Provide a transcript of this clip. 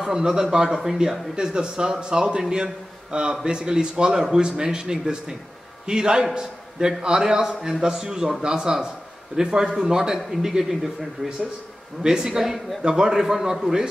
From northern part of India. It is the South Indian basically scholar who is mentioning this thing. He writes that Aryas and Dasyus or Dasas referred to not an indicating different races. Basically, the word referred not to race.